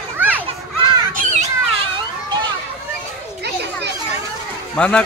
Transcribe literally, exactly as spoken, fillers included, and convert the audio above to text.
Mana?